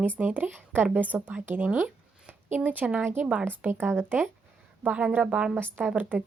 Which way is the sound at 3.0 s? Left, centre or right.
Right.